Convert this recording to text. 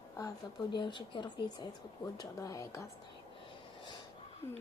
A, zapomniałem, że kierownica jest podłączona, jak gaz daje.